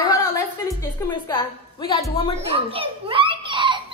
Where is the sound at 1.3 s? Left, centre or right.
Centre.